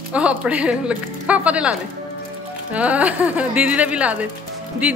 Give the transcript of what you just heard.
اوہ اپنے پاپا دے لا دے۔ ہاں، دیدی دے وی لا دے۔